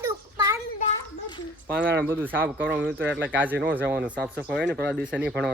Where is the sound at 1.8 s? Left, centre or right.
Centre.